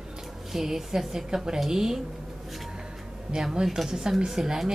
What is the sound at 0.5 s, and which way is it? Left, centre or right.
Speech, centre.